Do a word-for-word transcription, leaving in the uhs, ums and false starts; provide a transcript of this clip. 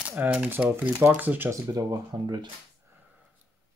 And so three boxes, just a bit over a hundred.